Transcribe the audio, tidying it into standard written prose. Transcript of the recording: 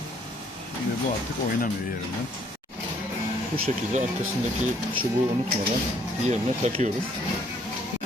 Ve bu artık oynamıyor yerinden. Bu şekilde arkasındaki çubuğu unutmadan yerine takıyoruz.